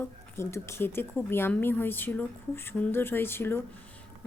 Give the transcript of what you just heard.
কিন্তু খেতে খুব ইয়াম্মি হয়েছিল, খুব সুন্দর হয়েছিল।